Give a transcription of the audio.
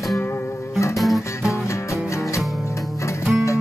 (no speech)